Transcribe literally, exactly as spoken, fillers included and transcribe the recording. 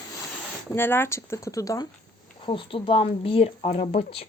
Neler çıktı kutudan? Kutudan bir araba çıktı.